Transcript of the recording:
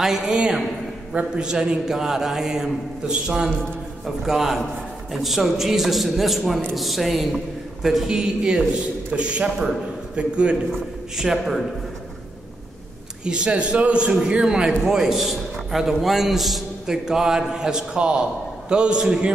I am representing God. I am the Son of God. And so Jesus in this one is saying that he is the shepherd, the good shepherd. He says, those who hear my voice are the ones that God has called. Those who hear